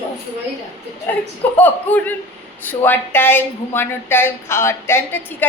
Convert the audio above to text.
কখন শোয়ার টাইম, ঘুমানোর টাইম, খাওয়ার টাইমটা ঠিক।